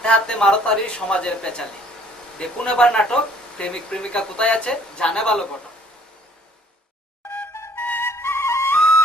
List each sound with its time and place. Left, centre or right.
0.0 s speech: centre
7.8 s flute: left
8.0 s flute: left